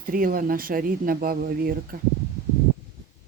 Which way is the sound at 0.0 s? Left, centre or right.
Right.